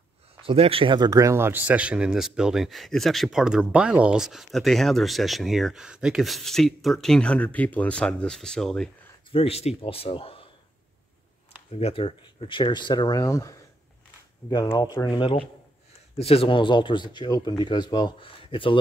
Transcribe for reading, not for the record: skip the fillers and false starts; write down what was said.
So they actually have their Grand Lodge session in this building. It's actually part of their bylaws that they have their session here. They can seat 1,300 people inside of this facility. It's very steep also. They've got their chairs set around. They've got an altar in the middle. This isn't one of those altars that you open because, well, it's a little